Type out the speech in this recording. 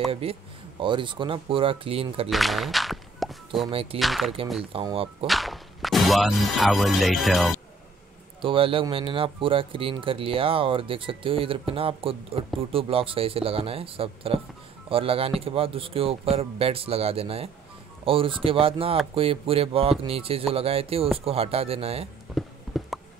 अभी, और इसको ना पूरा क्लीन कर लेना है। तो मैं क्लीन करके मिलता हूँ आपको। 1 hour later. तो वह लोग मैंने ना पूरा क्लीन कर लिया और देख सकते हो इधर पे ना आपको 2-2 ब्लॉक्स ऐसे लगाना है सब तरफ, और लगाने के बाद उसके ऊपर बेड्स लगा देना है। और उसके बाद ना आपको ये पूरे ब्लॉक नीचे जो लगाए थे उसको हटा देना है।